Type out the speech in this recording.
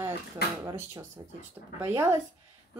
Расчесывать. Я что-то побоялась.